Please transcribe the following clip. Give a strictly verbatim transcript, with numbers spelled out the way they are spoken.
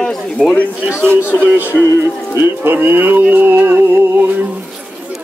Молим Ти ся, услыши и помилуй.